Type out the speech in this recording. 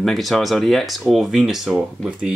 Mega Charizard EX or Venusaur with the